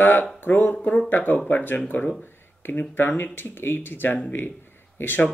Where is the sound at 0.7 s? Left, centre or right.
Centre.